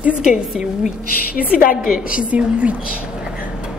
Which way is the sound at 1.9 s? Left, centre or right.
Right.